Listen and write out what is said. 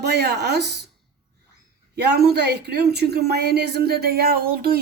Bayağı az. Yağımı da ekliyorum çünkü mayonezimde de yağ olduğu.